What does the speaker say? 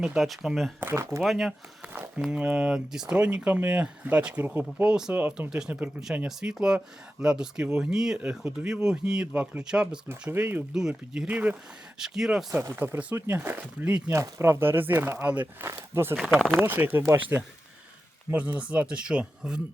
Датчиками паркування, дістроніками, датчики руху по полосу, автоматичне переключення світла, ледовські вогні, ходові вогні, два ключа, безключовий, обдуви, підігріви, шкіра, все тут присутнє. Літня, правда, резина, але досить така хороша, як ви бачите, можна сказати, що в